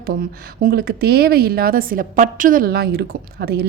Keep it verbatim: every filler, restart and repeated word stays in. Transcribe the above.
உங்களுக்கு தேவையில்லாத சில பற்றுதல்லாம் இருக்கும். அதை.